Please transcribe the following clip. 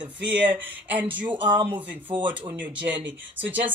Fear and you are moving forward on your journey. So just